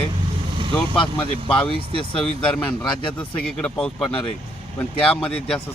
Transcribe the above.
जवळपास म्हणजे 22 ते 26 दरम्यान राज्यातच सगळीकडे पाऊस पडणार आहे, पण त्यामध्ये जास्त.